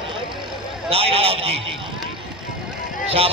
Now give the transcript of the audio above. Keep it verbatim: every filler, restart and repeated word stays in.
Nine love جی۔